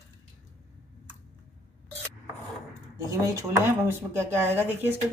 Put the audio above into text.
देखिए मेरी छोले हैं, अब हम इसमें क्या क्या आएगा देखिए इसके।